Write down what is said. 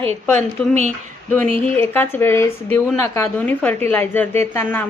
पण तुम्ही दोन्हीही एकाच वेळेस देऊ नका. दोन्ही फर्टिलायझर देताना.